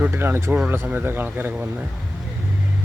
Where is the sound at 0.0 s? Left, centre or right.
Right.